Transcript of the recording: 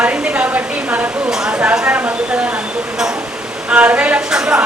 మారింది కాబట్టి మనకు ఆ సహకారం అందుతుందని అనుకుంటున్నాము. ఆ 60 లక్షల్లో.